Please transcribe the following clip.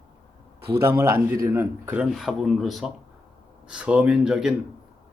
부담을 안 드리는 그런 화분으로서 서민적인.